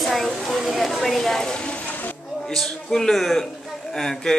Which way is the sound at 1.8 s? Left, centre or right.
Left.